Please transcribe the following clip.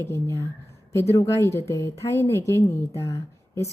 베드로가 이르되 타인에게니이다.